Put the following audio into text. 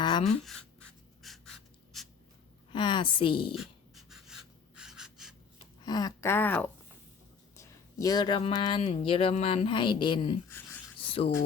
54 59 เยอรมัน เยอรมันให้เด่น